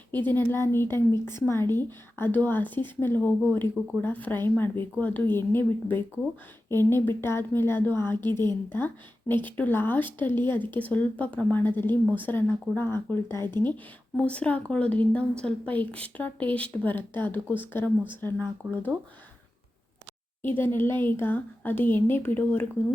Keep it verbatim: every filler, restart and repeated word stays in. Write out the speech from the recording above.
ಇದನ್ನೆಲ್ಲ ನೀಟಾಗಿ ಮಿಕ್ಸ್ ಮಾಡಿ ಅದು ಹಸಿ ಸ್ಮೆಲ್ ಹೋಗೋವರೆಗೂ ಕೂಡ ಫ್ರೈ ಮಾಡಬೇಕು. ಅದು ಎಣ್ಣೆ ಬಿಡಬೇಕು. ಎಣ್ಣೆ ಬಿಟ್ಟಾದಮೇಲೆ ಅದು ಆಗಿದೆ ಅಂತ. ನೆಕ್ಸ್ಟು ಲಾಸ್ಟಲ್ಲಿ ಅದಕ್ಕೆ ಸ್ವಲ್ಪ ಪ್ರಮಾಣದಲ್ಲಿ ಮೊಸರನ್ನು ಕೂಡ ಹಾಕ್ಕೊಳ್ತಾ ಇದ್ದೀನಿ. ಮೊಸರು ಹಾಕೊಳ್ಳೋದ್ರಿಂದ ಒಂದು ಸ್ವಲ್ಪ ಎಕ್ಸ್ಟ್ರಾ ಟೇಸ್ಟ್ ಬರುತ್ತೆ, ಅದಕ್ಕೋಸ್ಕರ ಮೊಸರನ್ನು ಹಾಕ್ಕೊಳ್ಳೋದು. ಇದನ್ನೆಲ್ಲ ಈಗ ಅದು ಎಣ್ಣೆ ಬಿಡೋವರೆಗೂ.